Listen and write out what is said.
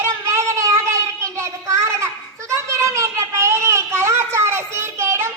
வேதனையாக இருக்கின்றது. காரணம், சுதந்திரம் என்ற பெயரில் கலாச்சார சீர்கேடும்.